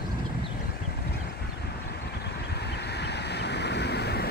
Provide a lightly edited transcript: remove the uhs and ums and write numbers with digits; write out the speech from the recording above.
(no speech)